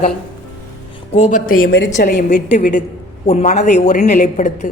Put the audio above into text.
கோபத்தையும் எரிச்சலையும் விட்டுவிடு. உன் மனதை ஒருநிலைப்படுத்து.